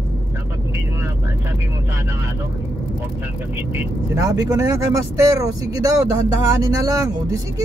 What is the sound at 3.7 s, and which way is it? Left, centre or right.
Speech, centre.